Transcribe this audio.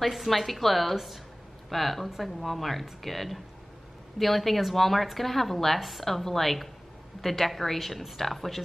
Places might be closed, but it looks like Walmart's good. The only thing is Walmart's gonna have less of like the decoration stuff, which is